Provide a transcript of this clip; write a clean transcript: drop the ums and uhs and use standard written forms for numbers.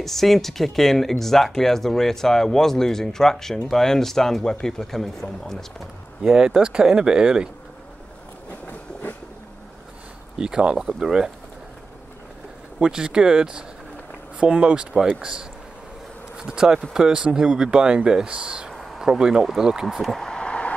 It seemed to kick in exactly as the rear tyre was losing traction, but I understand where people are coming from on this point. Yeah, it does cut in a bit early. You can't lock up the rear, which is good for most bikes. For the type of person who would be buying this, probably not what they're looking for.